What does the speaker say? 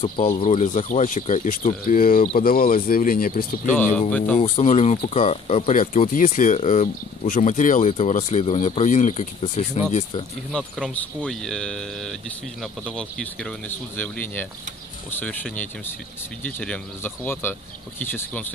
Выступал в роли захватчика и что подавалось заявление о преступлении в установленном УПК порядке. Вот если уже материалы этого расследования, проведены ли какие-то следственные действия? Игнат Крамской действительно подавал в Киевский районный суд заявление о совершении этим свидетелем захвата. Фактически он